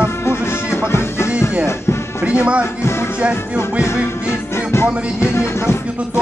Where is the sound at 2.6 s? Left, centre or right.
Left.